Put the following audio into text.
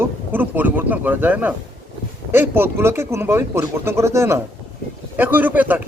কোনো পরিবর্তন করা যায় না। এই পদগুলোকে কোনোভাবেই পরিবর্তন করা যায় না, একই রূপে থাকে।